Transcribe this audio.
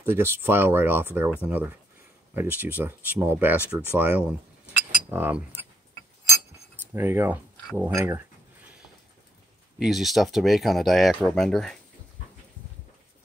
They just file right off of there with another. I just use a small bastard file, and there you go, little hanger. Easy stuff to make on a Diacro bender.